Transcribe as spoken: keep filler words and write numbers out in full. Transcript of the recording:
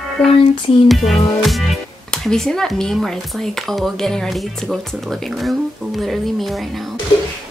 Quarantine vlog. Have you seen that meme where it's like, oh, getting ready to go to the living room? Literally me right now.